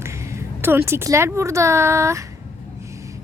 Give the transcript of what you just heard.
Tontikler burada.